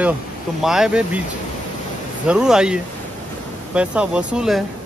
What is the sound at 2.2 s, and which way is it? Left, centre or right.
Speech, centre.